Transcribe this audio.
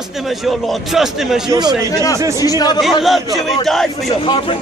Trust him as your Lord. Trust him as your Savior. He loved you. He died for you.